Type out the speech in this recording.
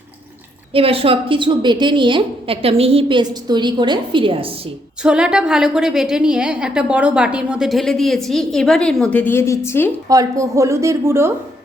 এবার সব কিছু বেটে নিয়ে একটা মিহি পেস্ট তৈরি করে ফিরে আসছি। ছোলাটা ভালো করে বেটে নিয়ে একটা বড় বাটির মধ্যে ঢেলে দিয়েছি। এবার এর মধ্যে দিয়ে দিচ্ছি অল্প হলুদের গুঁড়ো।